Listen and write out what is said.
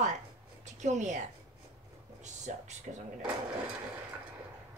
To kill me at. Which sucks, because I'm gonna die.